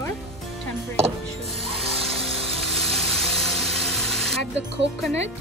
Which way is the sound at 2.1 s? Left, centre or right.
Centre.